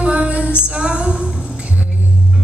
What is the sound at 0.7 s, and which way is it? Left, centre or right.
Music, right.